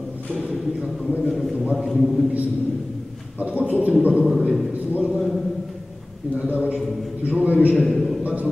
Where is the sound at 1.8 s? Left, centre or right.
Centre.